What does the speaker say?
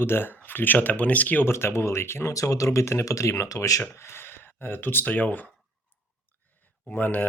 Буде включати або низькі оберти, або великі. Ну, цього робити не потрібно, тому що тут стояв у мене.